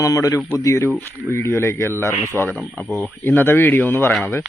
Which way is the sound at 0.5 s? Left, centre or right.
Left.